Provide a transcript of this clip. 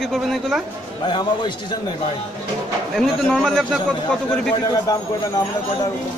করবেন এগুলা? ভাই আমাকে স্টেশন নেই ভাই। এমনিতে নর্মালি আপনার কত করে বিক্রি করবেন? দাম করবেন আমরা কয়টা?